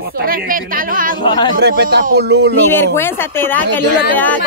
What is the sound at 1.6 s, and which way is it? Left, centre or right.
Speech, right.